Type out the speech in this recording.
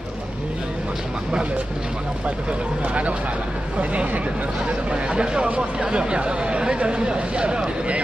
Ada masalah. Ini.